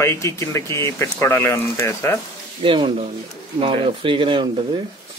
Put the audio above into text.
పైకి కిందకి పెట్టుకోవడాలు ఏమైనా ఉంటాయా సార్? ఏముండవు, మామూలుగా ఫ్రీగానే ఉంటుంది.